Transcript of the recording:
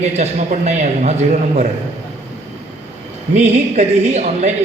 काही चष्मा पण नाही अजून, हा झिरो नंबर आहे. मीही कधीही ऑनलाईन.